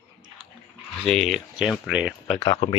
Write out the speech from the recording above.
Kasi, siyempre, pagka